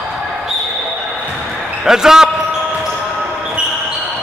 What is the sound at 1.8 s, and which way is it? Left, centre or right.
Speech, centre.